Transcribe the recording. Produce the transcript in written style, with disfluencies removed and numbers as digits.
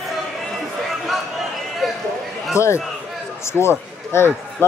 Play. Score. Hey.